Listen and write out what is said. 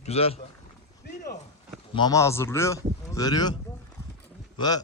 Güzel mama hazırlıyor, veriyor ve